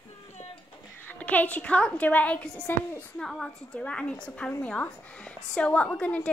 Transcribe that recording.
Okay, she can't do it because it says it's not allowed to do it and it's apparently off. So what we're going to do